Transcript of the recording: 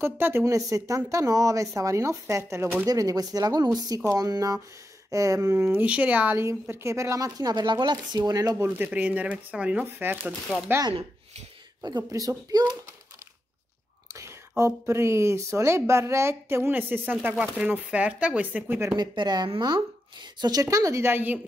Biscottate 1,79, stavano in offerta e le ho volute prendere queste della Colussi con i cereali, perché per la mattina, per la colazione l'ho volute prendere perché stavano in offerta, ho detto va bene. Poi che ho preso più? Ho preso le barrette 1,64 in offerta, queste qui per me e per Emma. Sto cercando di dargli